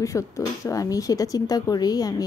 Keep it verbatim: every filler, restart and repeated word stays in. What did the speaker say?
সত্য। সো আমি সেটা চিন্তা করেই আমি।